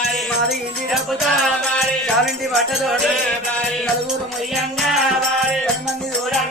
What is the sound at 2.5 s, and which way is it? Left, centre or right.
Music, centre.